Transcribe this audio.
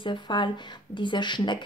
Fall diese Schnecke.